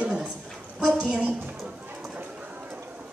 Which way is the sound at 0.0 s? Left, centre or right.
Right.